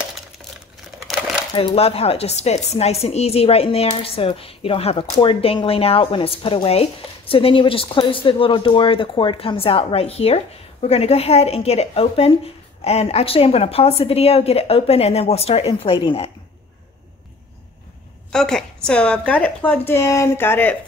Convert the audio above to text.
I love how it just fits nice and easy right in there, so you don't have a cord dangling out when it's put away. So then you would just close the little door. The cord comes out right here. We're going to go ahead and get it open. And actually, I'm going to pause the video, get it open, and then we'll start inflating it. Okay, so I've got it plugged in, got it